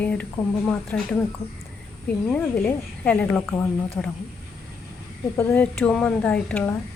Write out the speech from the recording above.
ഒരു കൊമ്പ് മാത്രമായിട്ട് നിൽക്കും. പിന്നെ അതിൽ ഇലകളൊക്കെ വന്നു തുടങ്ങും. ഇപ്പോൾ ഇത് 2 മന്തായിട്ടുള്ള.